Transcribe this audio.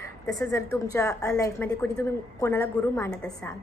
तसं जर तुमच्या लाईफमध्ये कोणी तुम्ही कोणाला गुरु मानत असाल.